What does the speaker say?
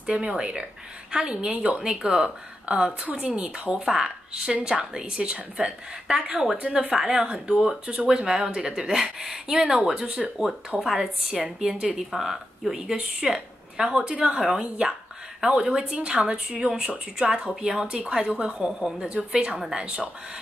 Stimulator，它里面有那个促进你头发生长的一些成分。大家看我真的发量很多，就是为什么要用这个，对不对？因为呢，我头发的前边这个地方啊有一个旋，然后这地方很容易痒，然后我就会经常的去用手去抓头皮，然后这一块就会红红的，就非常的难受。